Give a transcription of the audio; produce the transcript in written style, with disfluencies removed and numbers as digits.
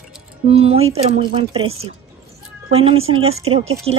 Muy, pero muy buen precio. Bueno, mis amigas, creo que aquí